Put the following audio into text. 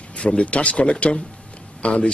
From the tax collector and the